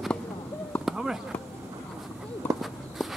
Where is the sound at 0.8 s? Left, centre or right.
Centre.